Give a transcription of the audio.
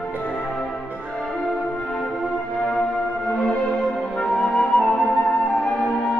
(no speech)